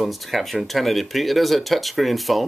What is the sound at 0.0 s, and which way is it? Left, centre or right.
Speech, centre.